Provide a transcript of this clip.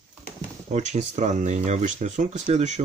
Очень странная и необычная сумка следующая.